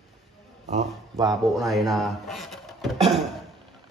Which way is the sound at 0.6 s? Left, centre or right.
Centre.